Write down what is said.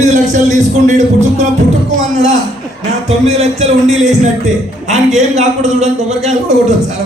9 లక్షలు తీసుకుంటే పుట్టుకున్న పుట్టుకు అన్నాడా, నా 9 లక్షలు ఉండి లేసినట్టే. ఆయనకి ఏం కాకూడదు చూడడానికి కొబ్బరికాయలు కూడా కొట్టచ్చు. చాలా.